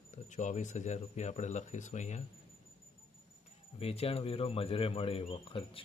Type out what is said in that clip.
તો 24,000 રૂપિયા આપણે લખીશું અહીંયા. વેચાણ વેરો મજરે મળે એવો ખર્ચ.